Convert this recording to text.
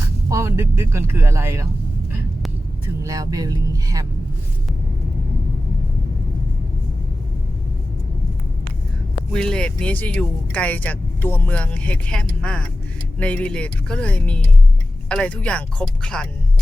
ว่ามันดึกๆมันคืออะไรเนาะ ถึงแล้วเบลลิงแฮม วิลเลจนี้จะอยู่ไกลจากตัวเมืองเฮกแฮมมาก ในวิลเลจก็เลยมี อะไรทุกอย่างครบครัน